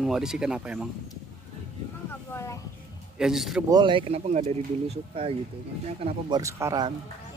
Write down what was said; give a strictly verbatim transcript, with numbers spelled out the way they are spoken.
Mau audisi kenapa emang? Emang nggak boleh? Ya justru boleh, kenapa nggak dari dulu suka gitu? Maksudnya kenapa baru sekarang?